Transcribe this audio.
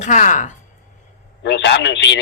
ค่ะ 13 14